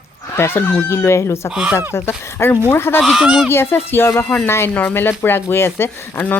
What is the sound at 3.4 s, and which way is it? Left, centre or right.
Speech, left.